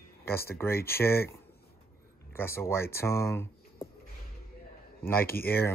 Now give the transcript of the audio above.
Got the gray check. Got the white tongue. Nike Air.